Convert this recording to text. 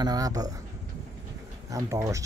Abbott and Boris.